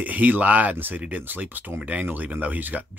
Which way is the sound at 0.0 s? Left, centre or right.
Right.